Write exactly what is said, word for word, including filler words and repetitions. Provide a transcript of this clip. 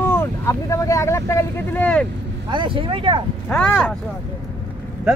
আপনি তো আমাকে এক লাখ টাকা লিখে দিলেন। আরে সেই বাড়িটা? হ্যাঁ। আসো আসো।